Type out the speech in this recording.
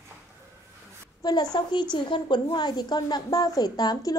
Vậy là sau khi trừ khăn quấn ngoài thì con nặng 3,8 kg.